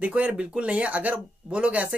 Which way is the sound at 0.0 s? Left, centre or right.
Right.